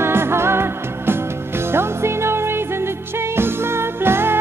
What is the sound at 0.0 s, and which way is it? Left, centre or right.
Music, right.